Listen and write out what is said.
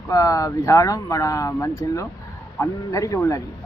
విధానం మన మనుషుల్లో అందరికీ ఉన్నది.